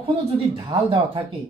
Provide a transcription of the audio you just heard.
কখনো যদি ঢাল দেওয়া থাকে।